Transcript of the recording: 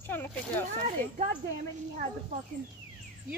Trying to figure out something. God damn it, he had the fucking.